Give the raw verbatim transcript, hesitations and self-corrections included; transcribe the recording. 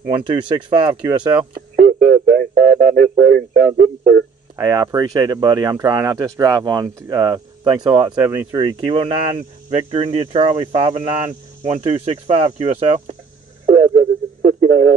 one two six five Q S L. Q S L, James five nine this way and sound good and clear. Hey, I appreciate it, buddy. I'm trying out this drive on. Uh, thanks a lot, seventy-three. Kilo nine, Victor India Charlie, five and nine, one two six five Q S L. Roger, fifty-nine.